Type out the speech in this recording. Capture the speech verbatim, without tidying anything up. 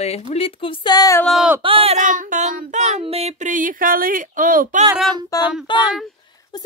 Влітку в село, парам-пам-пам, ми приїхали, о, парам-пам-пам.